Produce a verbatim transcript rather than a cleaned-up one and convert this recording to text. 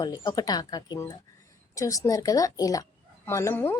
ఒక టాకా కింద. చూస్తున్నారు కదా, ఇలా మనము.